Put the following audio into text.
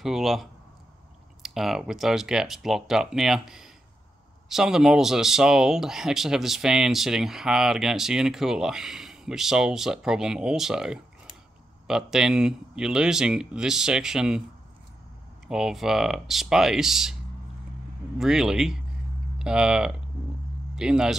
Cooler with those gaps blocked up. Now, some of the models that are sold actually have this fan sitting hard against the intercooler, which solves that problem also. But then you're losing this section of space, really, in those